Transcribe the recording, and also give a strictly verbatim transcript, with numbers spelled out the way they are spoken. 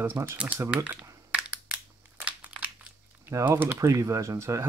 As much. Let's have a look. Now I've got the preview version, so it